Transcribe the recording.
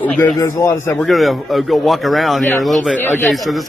There's a lot of stuff. We're going to go walk around here a little bit. Okay, so this.